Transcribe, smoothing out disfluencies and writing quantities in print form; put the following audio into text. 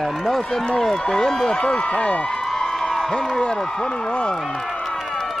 Nothing there at the end of the first half. Henryetta 21.